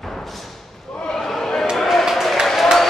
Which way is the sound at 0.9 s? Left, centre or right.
Centre.